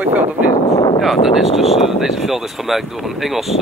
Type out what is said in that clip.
Mooi veld, of niet? Ja, dat is dus, deze veld is gemaakt door een Engels.